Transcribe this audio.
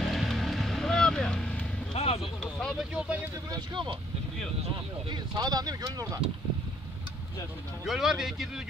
Abi. Abi. Sağdaki yoldan gelince buraya çıkıyor mu? Çıkıyor. Tamam. İyi, sağdan değil mi? Gölün oradan. Göl var ya ilk girdiğinde.